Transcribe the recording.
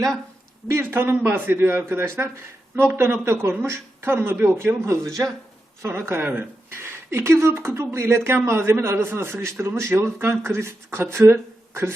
Bir tanım bahsediyor arkadaşlar. Nokta nokta konmuş. Tanımı bir okuyalım hızlıca. Sonra karar verelim. İki zıt kutuplu iletken malzemenin arasına sıkıştırılmış yalıtkan katı.